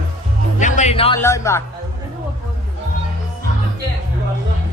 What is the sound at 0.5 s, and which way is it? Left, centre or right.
Music, left.